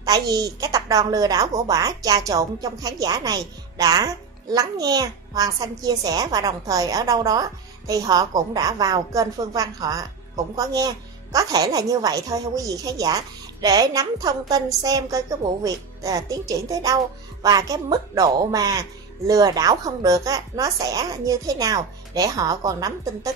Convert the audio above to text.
Tại vì cái tập đoàn lừa đảo của bả trà trộn trong khán giả này đã lắng nghe Hoàng Xanh chia sẻ, và đồng thời ở đâu đó thì họ cũng đã vào kênh Phương Văn, họ cũng có nghe. Có thể là như vậy thôi quý vị khán giả, để nắm thông tin xem coi cái vụ việc tiến triển tới đâu và cái mức độ mà lừa đảo không được á, nó sẽ như thế nào để họ còn nắm tin tức.